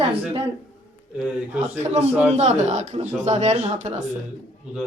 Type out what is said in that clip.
Ben aklım Köstekli saati de bundadır, aklım bu çalınmış. zaferin hatırası. Bu da.